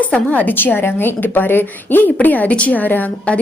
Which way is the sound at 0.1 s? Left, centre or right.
Left.